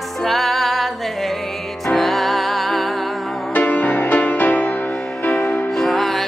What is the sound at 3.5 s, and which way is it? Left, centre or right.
Music, left.